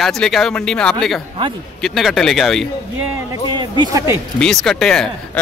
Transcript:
आज लेके आए हो मंडी में आप लेके? हाँ जी। कितने कट्टे लेके आए हो ये? ये लेके 20 कट्टे। 20 कट्टे हैं।